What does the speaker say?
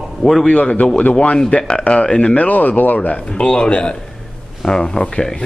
What are we looking at? The one in the middle or below that? Below that. Oh, okay.